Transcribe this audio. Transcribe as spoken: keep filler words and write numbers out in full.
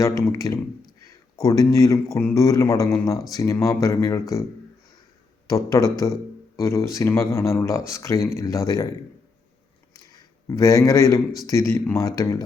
മുക്കിലും കൊടിഞ്ഞിയിലും കുണ്ടൂരിലുമടങ്ങുന്ന സിനിമാ പ്രേമികൾക്ക് തൊട്ടടുത്ത് ഒരു സിനിമ കാണാനുള്ള സ്ക്രീൻ ഇല്ലാതെയായി. വേങ്ങരയിലും സ്ഥിതി മാറ്റമില്ല.